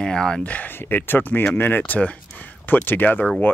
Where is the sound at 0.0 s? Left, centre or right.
Centre.